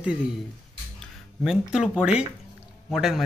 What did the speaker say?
ఇది మెంతులు పొడి मोटेन।